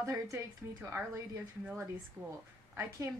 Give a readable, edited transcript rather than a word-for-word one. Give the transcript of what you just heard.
Father takes me to Our Lady of Humility School. I came.